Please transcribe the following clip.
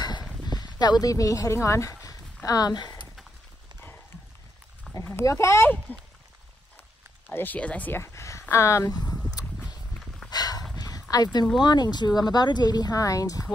That would leave me heading on. Are you okay? Oh, there she is, I see her. I've been wanting to, I'm about a day behind.